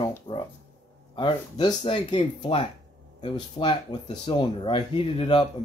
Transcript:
Don't rub. All right, this thing came flat. It was flat with the cylinder. I heated it up and